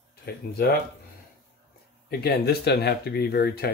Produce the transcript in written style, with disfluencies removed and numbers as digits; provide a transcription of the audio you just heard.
Tightens up. Again, this doesn't have to be very tight.